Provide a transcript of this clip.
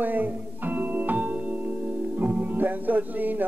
Penso she.